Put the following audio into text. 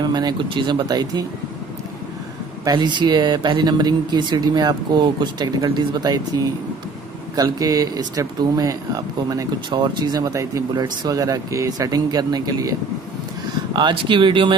में मैंने कुछ चीज़ें बताई थी। पहली नंबरिंग की सीडी में आपको कुछ टेक्निकलिटीज़ बताई थी। कल के स्टेप 2 में आपको मैंने कुछ और चीज़ें बताई थी बुलेट्स वगैरह के सेटिंग करने के लिए। आज की वीडियो में।